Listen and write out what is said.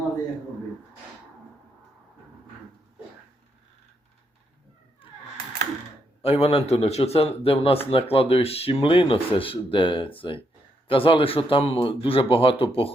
Знали, як робити. А Іван Антонович, оце де в нас на кладовищі млин, оце ж де цей. Казали, що там дуже багато.